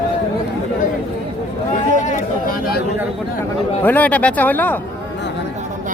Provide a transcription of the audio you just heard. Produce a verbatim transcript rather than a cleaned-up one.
হইলো, এটা বেচা হইলো?